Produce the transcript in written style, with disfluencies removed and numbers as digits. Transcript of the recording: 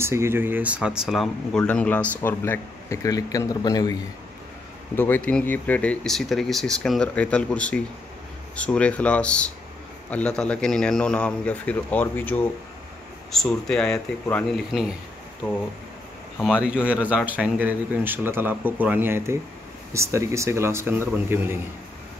से ये जो है सात सलाम गोल्डन ग्लास और ब्लैक एक्रेलिक के अंदर बने हुई है। 2 बाई 3 की प्लेट है। इसी तरीके से इसके अंदर आयतल कुर्सी, सूरह इखलास, अल्लाह ताला के 99 नाम या फिर और भी जो सूरतें आयतें कुरानी लिखनी है तो हमारी जो है रज़ा art shrine gallery पे इंशाअल्लाह ताला आपको कुरानी आयतें इस तरीके से ग्लास के अंदर बन के मिलेंगी।